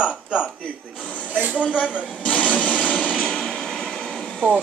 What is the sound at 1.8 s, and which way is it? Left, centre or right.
Speech, left.